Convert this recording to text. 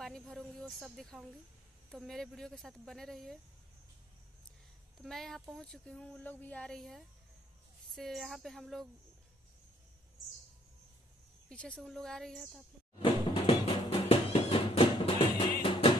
पानी भरूंगी वो सब दिखाऊंगी, तो मेरे वीडियो के साथ बने रहिए। तो मैं यहाँ पहुँच चुकी हूँ, उन लोग भी आ रही है से यहाँ पे हम लोग पीछे से उन लोग आ रही है। तो आप।